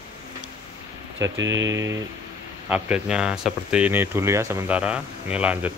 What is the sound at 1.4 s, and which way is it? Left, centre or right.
Speech, right.